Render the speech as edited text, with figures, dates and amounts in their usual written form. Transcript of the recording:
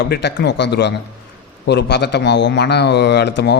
அப்படியே டக்குன்னு உட்காந்துருவாங்க. ஒரு பதட்டமாகவோ மன அழுத்தமாகவோ.